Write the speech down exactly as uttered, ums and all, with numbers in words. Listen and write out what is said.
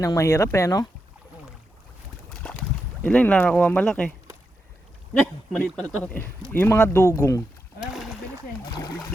Nang mahirap eh, no? Ilan yung nakakuha malaki? Maliit pala to. Yung mga dugong. Wala, mabibilis eh.